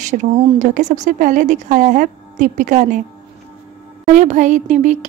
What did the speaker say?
Mushroom, जो कि सबसे पहले दिखाया है दीपिका ने। अरे भाई, इतनी भी।